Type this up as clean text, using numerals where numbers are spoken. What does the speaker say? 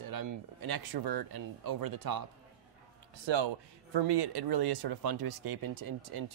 I'm an extrovert and over the top. So for me, it really is sort of fun to escape into